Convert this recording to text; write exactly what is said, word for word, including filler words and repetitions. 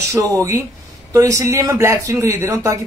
Show होगी। तो इसलिए मैं ब्लैक स्क्रीन खरीद रहा हूँ ताकि।